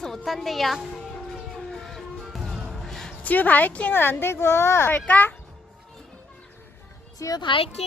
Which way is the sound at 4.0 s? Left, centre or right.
Left.